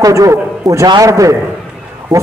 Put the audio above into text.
को जो उजाड़ दे।